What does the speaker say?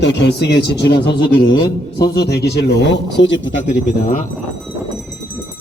결승에 진출한 선수들은 선수 대기실로 소집 부탁드립니다.